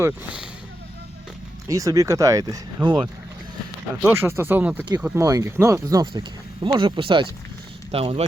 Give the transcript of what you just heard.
І собі катаєтесь. От. А то, що стосовно таких от маленьких, ну, знов ж таки, може писати там, от.